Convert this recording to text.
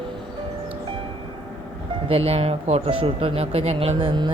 ഇതെല്ലാം ഫോട്ടോഷൂട്ടിനൊക്കെ ഞങ്ങൾ നിന്ന്.